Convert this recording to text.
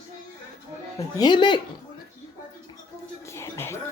Yele.